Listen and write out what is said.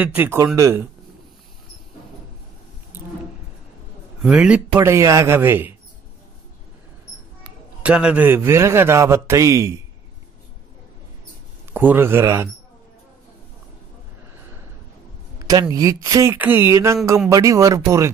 நிறுத்திக் கொண்டு வெளிப்படையாகவே தனது விரகதாபத்தை கூறுகிறான். தன் இச்சைக்கு இணங்கும்படி வற்புறுத்தி.